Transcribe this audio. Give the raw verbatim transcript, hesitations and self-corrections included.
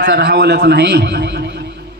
राहवलंच नाही.